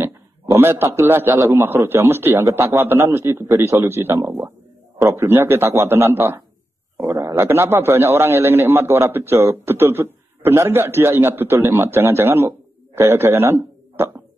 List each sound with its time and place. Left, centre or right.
0.0 s a man's voice: right